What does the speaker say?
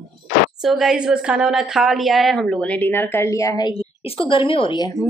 So guys बस खाना वाना खा लिया है हम लोगों ने, डिनर कर लिया है। इसको गर्मी हो रही है।